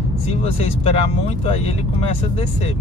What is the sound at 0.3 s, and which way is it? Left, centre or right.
Speech, centre.